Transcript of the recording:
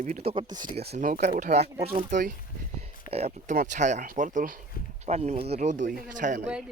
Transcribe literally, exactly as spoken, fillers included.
Video তো করতেছি ঠিক আছে, নৌকায় ওঠার আগ পর্যন্তই তোমার ছায়া, পরে তো পানির মধ্যে রোদই, ছায়া নাই।